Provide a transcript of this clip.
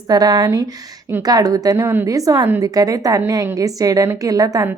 అని ఇంకా అడుగుతూనే ఉంది. సో అందుకనే తన్ని ఎంగేజ్ చేయడానికి ఇలా తన.